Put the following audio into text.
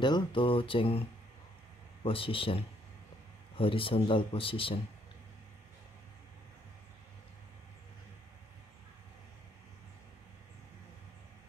To change position, horizontal position.